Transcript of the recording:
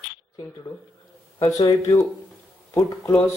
thing to do. Also, if you put close